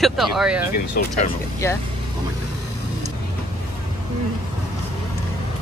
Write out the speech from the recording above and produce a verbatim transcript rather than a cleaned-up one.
The Oreo. You're getting salt caramel. Yeah. Oh my God. Mm.